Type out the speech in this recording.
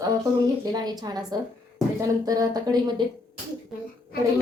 करून घेतलेलं आहे छान असं. त्याच्यानंतर आता कढईमध्ये.